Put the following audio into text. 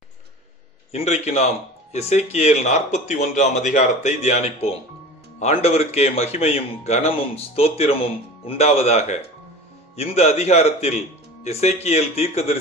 இன்றைக்கு நாம் எசேக்கியேல் 41ஆம் அதிகாரத்தை தியானிப்போம். ஆண்டவருக்கே மகிமையும் கனமும் ஸ்தோத்திரமும் உண்டாவதாக. இந்த அதிகாரத்தில் எசேக்கியேல் தீர்க்கதரிசி.